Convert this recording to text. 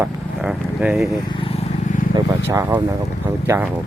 ในป่าเช้านะครับพระเจ้า